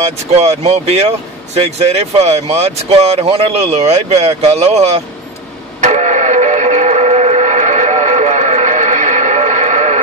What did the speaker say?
Mod Squad Mobile, 685. Mod Squad Honolulu, right back. Aloha.